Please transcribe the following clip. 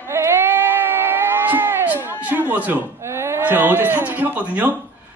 쉬울 것 같죠? 제가 어제 살짝 해봤거든요.